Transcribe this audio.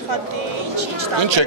Ինչ։